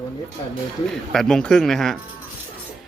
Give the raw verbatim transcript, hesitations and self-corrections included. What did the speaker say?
วันนี้แปดโมงครึ่ง แปดโมงครึ่งนะฮะ